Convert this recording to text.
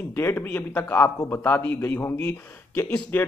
Date भी अभी तक आपको बता दी गई होंगी कि इस डेट।